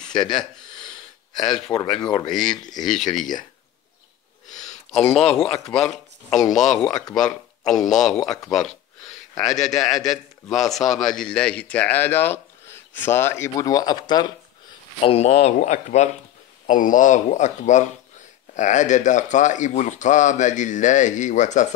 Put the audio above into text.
السنة 1440 هجرية. الله أكبر، الله أكبر، الله أكبر، عدد عدد ما صام لله تعالى صائم وأفطر. الله أكبر، الله أكبر، عدد قائم قام لله.